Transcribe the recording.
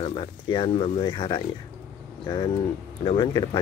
Dalam artian memeliharanya. Dan mudah-mudahan ke depan.